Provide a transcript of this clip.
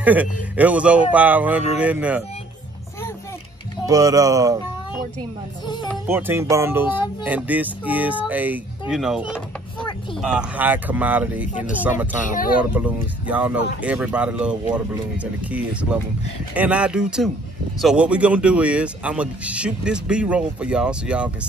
It was over 500 in there. But 14 bundles. 14 bundles, and this is a, you know, a high commodity in the summertime. Water balloons. Y'all know everybody love water balloons, and the kids love them, and I do too. So what we're gonna do is I'm gonna shoot this B-roll for y'all so y'all can